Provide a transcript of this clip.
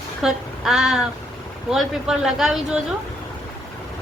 આ વોલપેપર લગાવી જોજો.